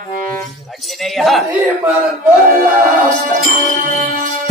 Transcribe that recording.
Anjaneya.